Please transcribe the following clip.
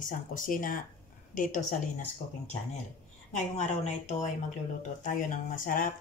Isang kusina dito sa Lina's Cooking Channel. Ngayong araw na ito ay magluluto tayo ng masarap.